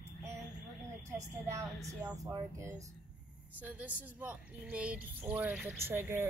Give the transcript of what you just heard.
And we're going to test it out and see how far it goes. So this is what we made for the trigger.